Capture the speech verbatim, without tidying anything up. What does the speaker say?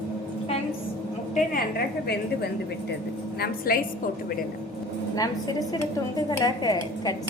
Friends, முட்டை நன்றாக வெந்து வந்து விட்டது. நாம் ஸ்லைஸ் போட்டு விடலாம். நாம் சிறு சிறு துண்டுகளாக கட்.